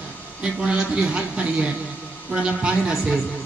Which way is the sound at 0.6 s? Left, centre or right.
Centre.